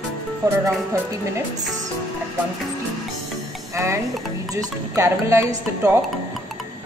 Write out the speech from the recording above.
For around 30 minutes at 150, and we just caramelize the top.